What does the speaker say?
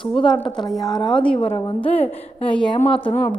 சூதாட்டத்தில் யாராவது இவரை வந்து ஏமாற்றணும்.